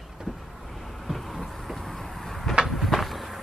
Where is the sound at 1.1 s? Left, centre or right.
Centre.